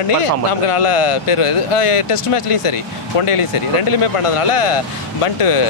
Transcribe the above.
பண்ணி நமக்கு நல்ல பேர். டெஸ்ட் மேட்ச்லேயும் சரி, ஒன் டேலையும் சரி, ரெண்டுலையுமே பண்ணதுனால பண்ட்டு.